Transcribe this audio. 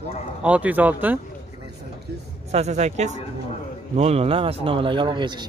606 88 00. Mana shu nomerlarga aloqaga chiqish.